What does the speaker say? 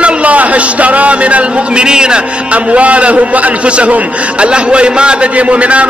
الله اشترى من المؤمنین اموالهم وانفسهم. الله وایي ما د دې مؤمنانو.